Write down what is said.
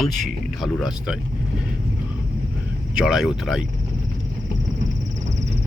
নামছি ঢালু রাস্তায়, চড়াই উতরাই।